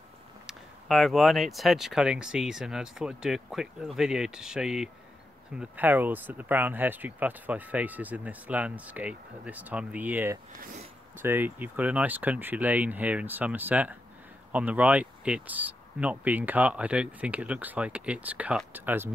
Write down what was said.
Hi everyone, it's hedge cutting season. I just thought I'd do a quick little video to show you some of the perils that the brown hairstreak butterfly faces in this landscape at this time of the year. So you've got a nice country lane here in Somerset. On the right, it's not being cut. I don't think it looks like it's cut as